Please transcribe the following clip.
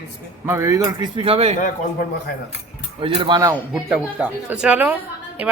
মা, baby corn crispy খাবে? না, কনফার্ম মা খায় না। ওই যেটা বানাও, ভুট্টা ভুট্টা। তো চলো।